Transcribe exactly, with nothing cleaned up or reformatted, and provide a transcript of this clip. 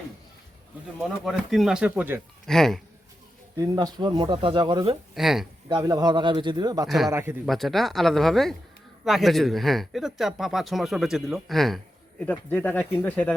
যদি মনে করে তিন মাসের প্রজেক্ট, হ্যাঁ তিন মাস পর মোটা তাজা করবে, হ্যাঁ গাভিলা ভালো টাকা বেচে দিবে, বাচ্চাটা রাখে দিবে। বাচ্চাটা আলাদাভাবে বেচে রাখে দিবে। দিবে, হ্যাঁ। এটা চার পা- পাঁচ ছ মাস পর বেচে দিল। হ্যাঁ। এটা যে টাকা কিনবে সে টাকা।